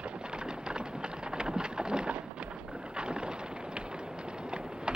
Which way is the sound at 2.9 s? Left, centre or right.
Right.